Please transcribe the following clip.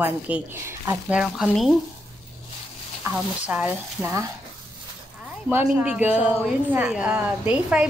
1K. At meron kaming almusal na Maming Ligaw. So, yun nga, day 5.